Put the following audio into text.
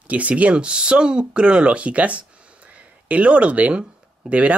Que si bien son cronológicas, el orden deberá